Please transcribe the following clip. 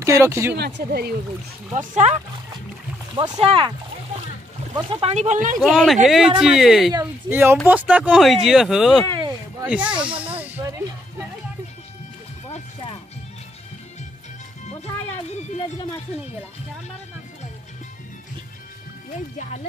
ରଖିଛୁ। ମାଛ ଧରିବ କହୁଛି। ବର୍ଷା, ବର୍ଷା, ବର୍ଷା, ପାଣି ଭଲ ନାହିଁ। କଣ ହେଇଛି? ଏ ଅବସ୍ଥା କଣ ହେଇଛି? ଓହୋ। ବର୍ଷା, ବର୍ଷା, ଆଗରୁ ପିଲା ଦିଟା ମାଛ ନେଇଗଲା। ଏଇ ଜାଲ।